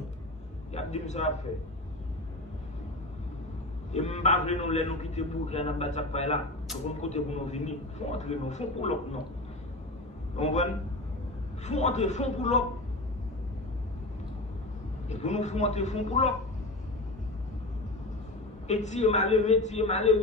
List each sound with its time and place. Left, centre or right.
0.7 s a man's voice: left
3.9 s a man's voice: left
10.3 s a man's voice: left
15.0 s a man's voice: left
18.7 s a man's voice: left